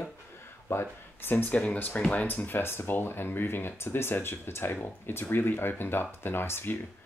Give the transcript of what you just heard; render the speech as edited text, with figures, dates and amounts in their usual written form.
But since getting the Spring Lantern Festival and moving it to this edge of the table, it's really opened up the nice view.